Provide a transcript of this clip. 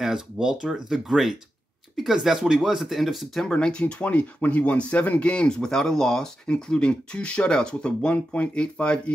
as Walter the Great, because that's what he was at the end of September 1920 when he won 7 games without a loss, including 2 shutouts with a 1.85